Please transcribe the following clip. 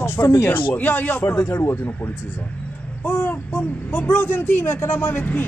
Fëmijësh. Jo. Çfarë deklaruat ju në polici, zonjë? Po mbrojtjen time, kalamajve të mi.